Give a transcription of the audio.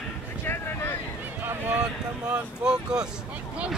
Come on, come on, focus.